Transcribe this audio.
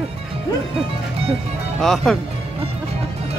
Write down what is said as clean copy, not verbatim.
아.